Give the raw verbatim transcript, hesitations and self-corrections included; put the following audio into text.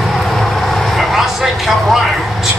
Now, as they come round,